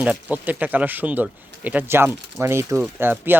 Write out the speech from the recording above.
প্রত্যেকটা কালার সুন্দর। এটা জাম মানে একটু পিয়া।